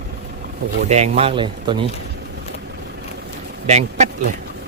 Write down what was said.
โอ้โห แดงมากเลยตัวนี้ แดงแป๊ดเลย